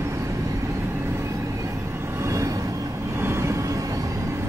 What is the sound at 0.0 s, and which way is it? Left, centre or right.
Vehicle, right.